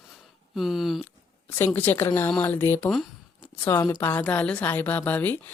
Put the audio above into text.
శంకుచక్ర నామాల దీపం, స్వామి పాదాలు, సాయిబాబావి.